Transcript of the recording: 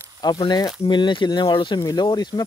अपने मिलने चिलने वालों से मिलो और इसमें।